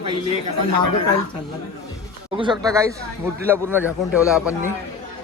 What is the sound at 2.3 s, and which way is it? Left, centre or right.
A man's voice, centre.